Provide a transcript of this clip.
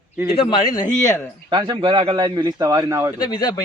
એ તો મારી નહીં યાર. તાન શેમ ઘર આગળ લાવીને મેલીશ? તમારી ના હોય તો. એ તો બીજા.